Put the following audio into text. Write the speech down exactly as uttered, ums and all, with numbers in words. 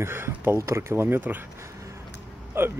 Полутора километрах.